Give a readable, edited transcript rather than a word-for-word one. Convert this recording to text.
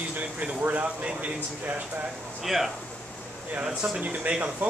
Doing putting the word out, maybe getting some cash back. Yeah. Yeah, that's something you can make on the phone.